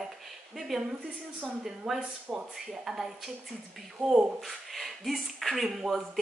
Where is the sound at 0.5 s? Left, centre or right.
Centre.